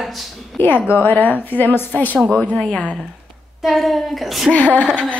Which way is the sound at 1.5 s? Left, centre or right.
Left.